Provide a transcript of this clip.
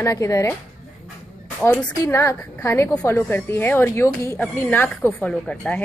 किधर है, और उसकी नाक खाने को फॉलो करती है और योगी अपनी नाक को फॉलो करता है।